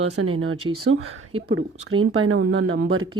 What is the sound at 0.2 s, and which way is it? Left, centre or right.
Speech, right.